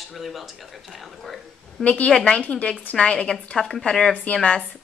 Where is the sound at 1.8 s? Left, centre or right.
Left.